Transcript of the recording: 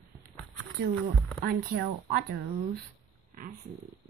Do until others.